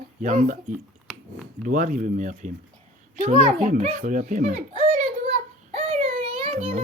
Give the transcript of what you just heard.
Yanda duvar gibi mi yapayım? Şöyle yapayım mı? Duvar yap. Şöyle yapayım mı? Evet, öyle duvar, öyle öyle yan yana.